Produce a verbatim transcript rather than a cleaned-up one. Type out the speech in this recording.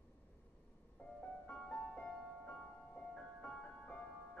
(no speech)